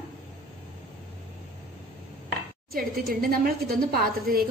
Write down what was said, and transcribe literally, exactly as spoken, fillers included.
എടുത്തിട്ടുണ്ട്. നമ്മൾക്കിതൊന്ന് പാത്രത്തിലേക്ക്